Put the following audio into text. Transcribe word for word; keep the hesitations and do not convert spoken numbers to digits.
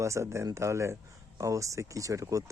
ভালোবাসা দেন তাহলে অবশ্যই কিছু একটা করতে।